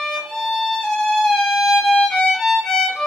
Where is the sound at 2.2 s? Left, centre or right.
Centre.